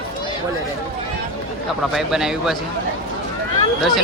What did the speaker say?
બોલે રે. આપણા ભાઈ બનાવી ઊભા છે દર્શન.